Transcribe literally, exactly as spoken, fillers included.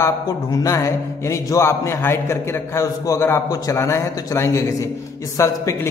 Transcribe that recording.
आपको ढूंढना है, यानी जो आपने हाइड करके रखा है उसको अगर आपको चलाना है तो चलाएंगे कैसे, इस सर्च पे क्लिक।